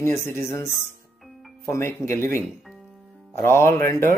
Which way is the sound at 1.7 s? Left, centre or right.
Left.